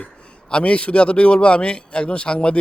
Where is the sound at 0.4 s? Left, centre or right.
Left.